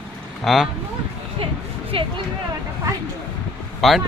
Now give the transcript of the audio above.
ఆ? పాయింట్.